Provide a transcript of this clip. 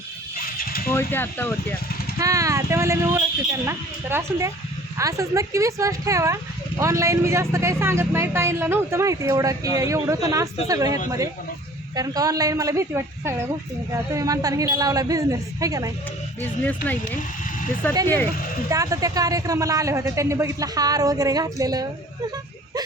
होय, त्या आता होत्या. हां, ते मला मी ओळखते त्यांना. तर असून द्या, असंच नक्की विश्वास ठेवा. ऑनलाईन मी जास्त काही सांगत नाही. ताईंना नव्हतं माहिती एवढं की एवढं पण असतं सगळं ह्यातमध्ये, कारण का ऑनलाईन मला भीती वाटते सगळ्या गोष्टींची. तुम्ही म्हणता ना हिला लावला बिझनेस आहे का नाही? बिझनेस नाहीये, ते सत्य आहे. त्यांनी आता त्या कार्यक्रमाला आले होते, त्यांनी बघितलं हार वगैरे घातलेलं.